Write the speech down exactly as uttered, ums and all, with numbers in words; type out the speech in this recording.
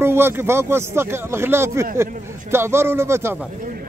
واقف هاك وسط الغلاف، تعبر ولا ما تعبر؟